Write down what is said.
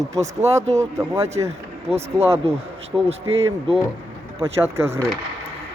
По складу, давайте по складу, что успеем до початка гри.